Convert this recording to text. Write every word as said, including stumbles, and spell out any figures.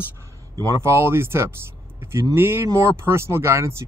You wanna follow these tips. If you need more personal guidance, you